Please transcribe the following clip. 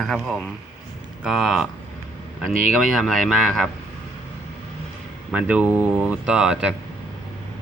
ครับผม ก็ อันนี้ก็ไม่ทำอะไรมากครับ มาดูต่อจาก